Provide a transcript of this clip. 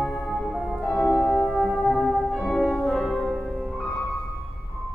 (no speech)